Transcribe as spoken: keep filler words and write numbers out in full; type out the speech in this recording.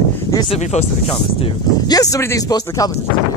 You should be posted in the comments too. Yes, somebody thinks post in the comments.